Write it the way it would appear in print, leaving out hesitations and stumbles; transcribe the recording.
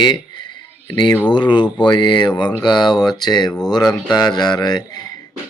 నీ ఊరు పోయే వంక వచ్చే ఊరంతా జారే.